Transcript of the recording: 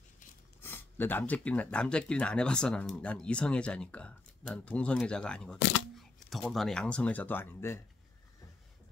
근데 남자끼리는 안 해봤어. 난 이성애자니까. 난 동성애자가 아니거든. 더군다나 양성애자도 아닌데.